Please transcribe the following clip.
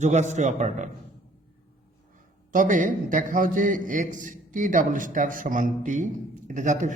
যোগাশ্রয় operator. তবে দেখাও যে এক্স টি ডাবল স্টার সমান টি, এটা জাতীয়।